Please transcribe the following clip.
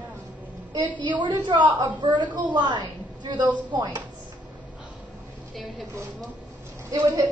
If you were to draw a vertical line through those points, They would hit both of them. It would hit.